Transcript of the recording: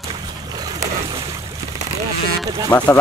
Masarap.